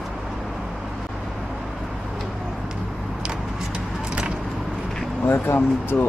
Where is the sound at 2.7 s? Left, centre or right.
Centre.